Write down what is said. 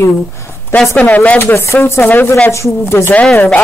You that's going to love the fruits and labor that you deserve.